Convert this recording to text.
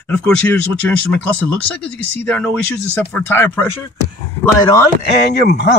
And of course, here's what your instrument cluster looks like. As you can see, there are no issues except for tire pressure, light on, and your mileage.